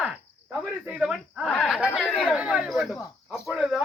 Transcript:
தவறு செய்தவன் தண்டனையை அனுபவிக்க வேண்டும். அப்பொழுதுதான்.